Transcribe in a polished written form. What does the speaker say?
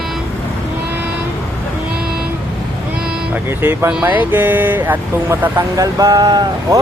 Pag-isipang maigi at kung matatanggal ba.